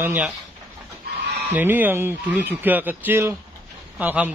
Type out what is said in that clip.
Banyak. Nah, ini yang dulu juga kecil, alhamdulillah.